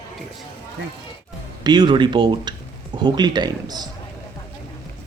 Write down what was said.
ঠিক আছে, thank you. Bureau report, Hooghly Times.